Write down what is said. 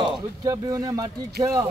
ସୁରକ୍ଷା ବିହନେ ମାଟି କ୍ଷୟ।